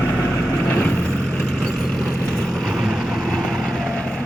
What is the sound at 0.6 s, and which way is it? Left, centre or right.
Vehicle, left.